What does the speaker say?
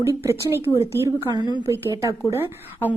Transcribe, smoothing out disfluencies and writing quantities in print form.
முடி பிரச்சனைக்கு ஒரு தீர்வு காணணும்னு போய் கேட்டால் கூட அவங்க.